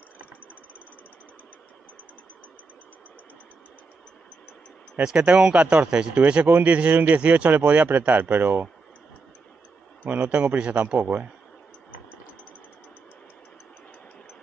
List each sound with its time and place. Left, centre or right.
4.9 s speech: centre; by 8.6 s right
10.2 s speech: centre